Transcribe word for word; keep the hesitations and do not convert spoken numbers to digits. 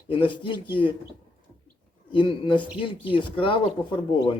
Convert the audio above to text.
І настільки, і настільки яскраво пофарбований.